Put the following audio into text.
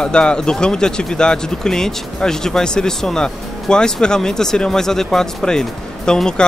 Do ramo de atividade do cliente, a gente vai selecionar quais ferramentas seriam mais adequadas para ele. Então, no caso